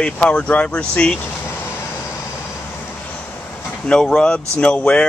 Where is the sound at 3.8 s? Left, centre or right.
Centre.